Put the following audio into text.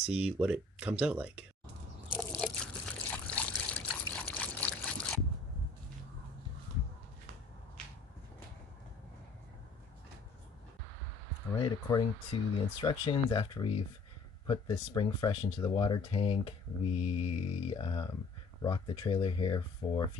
See what it comes out like. All right, according to the instructions, after we've put this Springfresh into the water tank, we rock the trailer here for a few